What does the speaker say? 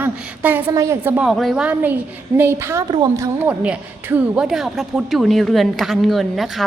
แต่สมัยอยากจะบอกเลยว่าในภาพรวมทั้งหมดเนี่ยถือว่าดาวพระพุธอยู่ในเรือนการเงินนะคะ